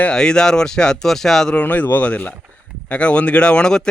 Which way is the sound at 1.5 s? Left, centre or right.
Left.